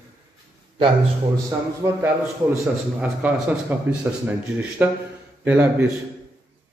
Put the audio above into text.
Dəhliz xol hissəmiz var. Dəhliz xol hissəsinin əsas qapı hissəsindən girişdə belə bir.